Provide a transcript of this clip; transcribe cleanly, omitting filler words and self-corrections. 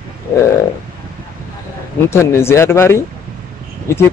እንተን ዚያድ ባሪ።